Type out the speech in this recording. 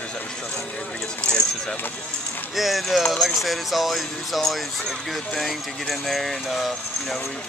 That were struggling, were able to get some hits. Does that look? Yeah, like I said, it's always a good thing to get in there, and you know, we